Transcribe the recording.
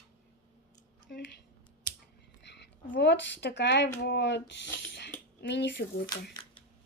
Вот такая вот мини-фигурка.